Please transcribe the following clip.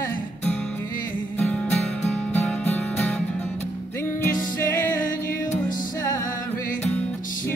Yeah. Then you said you were sorry, but you